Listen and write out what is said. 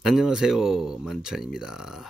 안녕하세요, 만천입니다.